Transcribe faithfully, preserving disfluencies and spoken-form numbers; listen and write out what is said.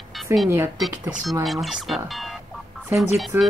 ついにやってきてしまいました。先日。